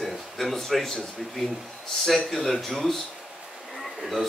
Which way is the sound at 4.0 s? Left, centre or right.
Centre.